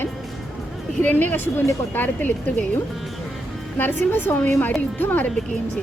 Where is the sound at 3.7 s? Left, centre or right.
Left.